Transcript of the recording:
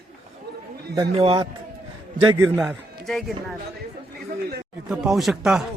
धन्यवाद. जय गिरनार. जय गिरनार. इथं पाहू शकता.